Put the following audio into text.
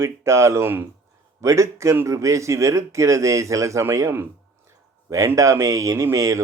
விட்டாலும் வெடுக்கென்று பேசி வெறுக்கிறதே சில சமயம். வேண்டாமே இனிமேலும்.